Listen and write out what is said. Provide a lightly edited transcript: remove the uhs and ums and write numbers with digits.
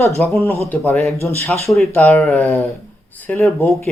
জঘন্য হতে পারে একজন শাশুড়ি তার ছেলের বউকে।